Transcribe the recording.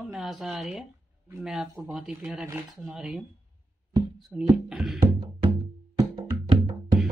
मैं आशा आर्य, मैं आपको बहुत ही प्यारा गीत सुना रही हूँ, सुनिए।